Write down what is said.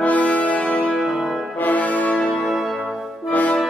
(no speech)